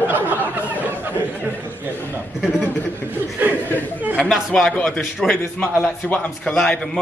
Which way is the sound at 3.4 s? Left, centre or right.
Right.